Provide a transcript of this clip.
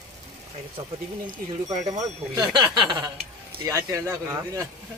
अरे, चपाती बी नेमकी हिडू करायला मला भोगली. ती आचार्य दाखवली होती ना.